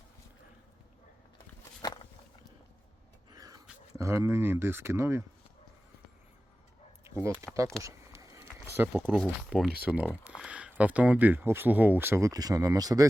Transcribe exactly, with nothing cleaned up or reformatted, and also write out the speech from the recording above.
Гальмівні диски нові, колодки також, все по кругу повністю нове. Автомобіль обслуговувався виключно на Мерседесі.